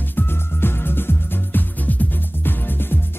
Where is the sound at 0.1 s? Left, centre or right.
Left.